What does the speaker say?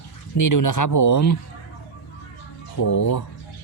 นี่ดูนะครับผม โห